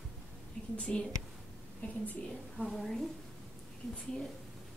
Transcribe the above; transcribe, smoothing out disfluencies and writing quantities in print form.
I can see it. I can see it. All right. I can see it.